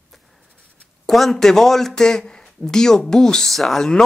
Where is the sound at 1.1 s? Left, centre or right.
Centre.